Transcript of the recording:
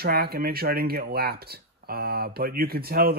Track and make sure I didn't get lapped. But you could tell.